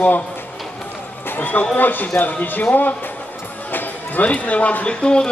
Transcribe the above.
Я сказал, очень даже ничего. Смотрите на его амплитуду.